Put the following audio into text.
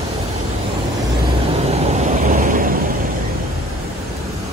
(no speech)